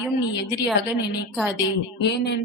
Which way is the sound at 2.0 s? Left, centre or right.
Left.